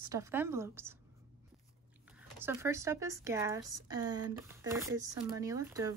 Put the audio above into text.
Stuff the envelopes. So first up is gas, and there is some money left over.